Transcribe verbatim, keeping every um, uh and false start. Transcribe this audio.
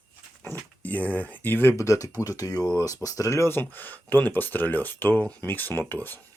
І, і ви будете путати його з пастерельозом, то не пастерельоз, то міксоматоз.